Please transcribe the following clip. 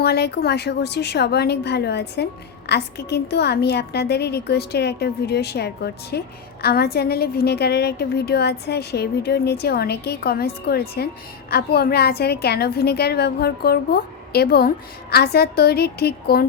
আলাইকুম, আশা করছি সবাই অনেক ভালো আছেন। আজকে কিন্তু আমি আপনাদেরই রিকোয়েস্টের একটা ভিডিও শেয়ার করছি। আমার চ্যানেলে ভিনেগারের একটা ভিডিও আছে, আর সেই ভিডিওর নিচে অনেকেই কমেন্টস করেছেন, আপু আমরা আচারে কেন ভিনেগার ব্যবহার করব এবং আচার তৈরির ঠিক কোন